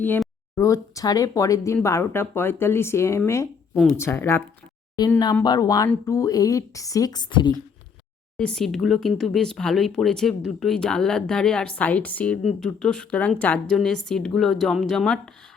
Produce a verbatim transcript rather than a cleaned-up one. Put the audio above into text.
M রোজ ছাড়ে, পরের দিন বারোটা পঁয়তাল্লিশ এএমে পৌঁছায় রাত। Train number one two eight six three. সিটগুলো কিন্তু বেশ ভালোই পড়েছে, দুটোই জানলার ধারে আর সাইড সিট দুটো, সুতরাং চারজনের সিটগুলো জমজমাট।